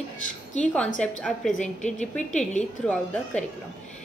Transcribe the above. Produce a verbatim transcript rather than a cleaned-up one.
Key concepts are presented repeatedly throughout the curriculum.